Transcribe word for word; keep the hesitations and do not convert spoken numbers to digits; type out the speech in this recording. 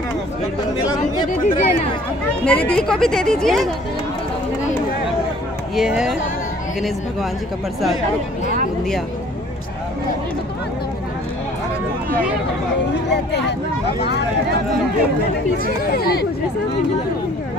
दे दीजिए ना, मेरी दी को भी दे दीजिए। ये है गणेश भगवान जी का प्रसाद बुंदिया।